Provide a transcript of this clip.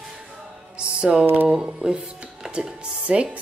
So with 6.